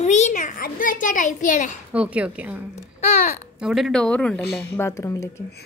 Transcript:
അത് വെച്ചാ ടൈപ്പ് ചെയ്യണേ. Okay okay. ആ, അവിടെ ഒരു ഡോറും ഉണ്ടല്ലേ ബാത്റൂമിലേക്ക്?